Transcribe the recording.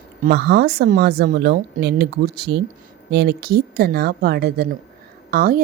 మహాసమాజములో నిన్ను గూర్చి నేను కీర్తన పాడెదను. ఆయన.